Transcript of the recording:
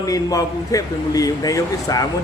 นินมกรุงเทพธนบุรีในยกที่3วัน